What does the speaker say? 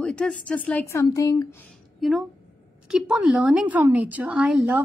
It is just like something, you know, keep on learning from nature. I love